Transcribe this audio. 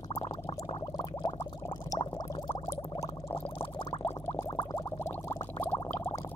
(no speech)